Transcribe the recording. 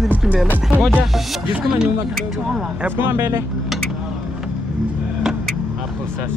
Mbele. Moja, jisukuma nyuma kidogo. Sukuma mbele. Hapo sasa.